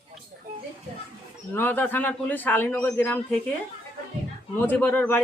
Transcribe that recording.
নওদা থানার পুলিশ আলীনগর গ্রাম থেকে মজিবরের বাড়ি।